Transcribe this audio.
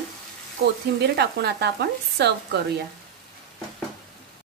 कोथिंबीर टाकून आता आपण सर्व करूया.